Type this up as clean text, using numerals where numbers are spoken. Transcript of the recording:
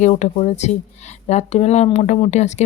উঠে পড়েছি। রাত্রিবেলা মোটামুটি আজকে।